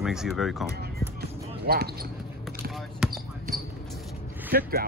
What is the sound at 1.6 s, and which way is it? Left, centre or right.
Speech, right.